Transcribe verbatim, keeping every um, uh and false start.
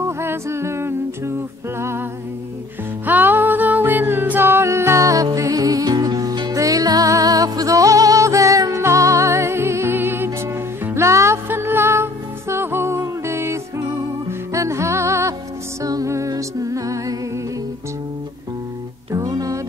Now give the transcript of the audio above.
Has learned to fly. How the winds are laughing, they laugh with all their might. Laugh and laugh the whole day through, and half the summer's night. Dona.